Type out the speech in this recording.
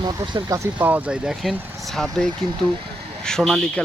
মোটরসের কাছেই পাওয়া যায়। দেখেন ছাদে কিন্তু সোনালিকা।